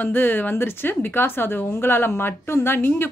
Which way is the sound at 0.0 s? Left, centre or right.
Left.